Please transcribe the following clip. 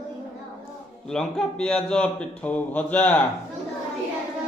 ଲଙ୍କା ପିଆଜ ପିଠଉ ଭଜା।